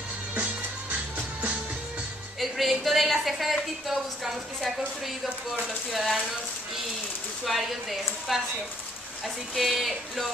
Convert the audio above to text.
El proyecto de la Ceja de Tito buscamos que sea construido por los ciudadanos y usuarios de ese espacio. Así que lo